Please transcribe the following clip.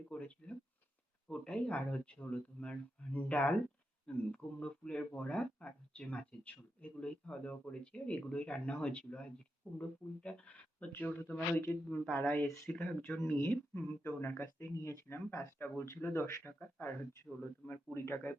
করেছিলাম ওটাই। আর হচ্ছে হলো তোমার ডাল, কুমড়ো ফুলের বড়া আর হচ্ছে মাছের ঝোল, এগুলোই খাওয়া দাওয়া করেছি। আর এগুলোই রান্না হয়েছিল আজকে। কুমড়ো ফুলটা হচ্ছে হলো তোমার ওই যে পাড়ায় এসেছিলো একজন নিয়ে, তো ওনার কাছ থেকে নিয়েছিলাম। 5টা বলছিলো 10 টাকা, আর হচ্ছে হলো তোমার 20 টাকায়।